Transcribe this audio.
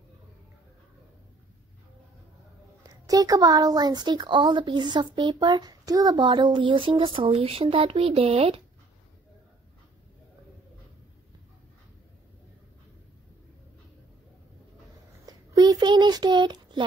Take a bottle and stick all the pieces of paper to the bottle using the solution that we did. We finished it.